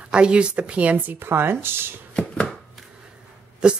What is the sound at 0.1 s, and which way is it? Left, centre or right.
Speech, centre.